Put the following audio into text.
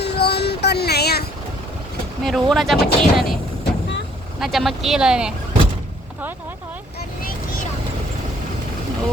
ลมต้นไหนอ่ะ ไม่รู้น่าจะเมื่อกี้เลยนี่ น่าจะเมื่อกี้เลยนี่ ถอยถอยถอย ต้นไหนกี้หรอ โอ้